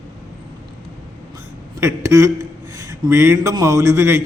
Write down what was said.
പെട്ട് വീണ്ടും മൗലിദ്.